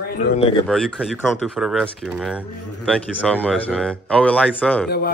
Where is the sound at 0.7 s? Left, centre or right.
Centre.